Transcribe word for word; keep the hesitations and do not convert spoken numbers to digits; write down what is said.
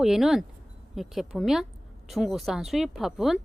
얘는 이렇게 보면 중국산 수입화분.